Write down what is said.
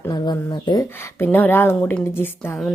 വന്നത്. പിന്നെ ഒരാളും കൂടി ഉണ്ട്, ജിസ്ന.